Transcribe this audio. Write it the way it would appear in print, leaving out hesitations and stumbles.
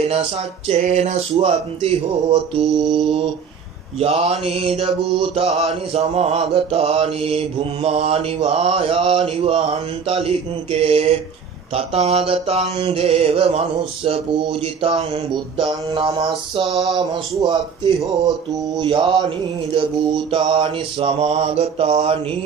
saccena suvatthi hotu. Yānīdha bhūtāni samāgatāni, bhummāni vā yāni va antalikkhe, tathāgataṃ devamanussapūjitaṃ, buddhaṃ namassāma suvatthi hotu. Yānīdha bhūtāni samāgatāni,